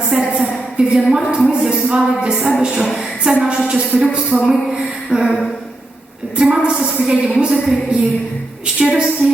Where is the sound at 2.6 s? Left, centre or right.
Centre.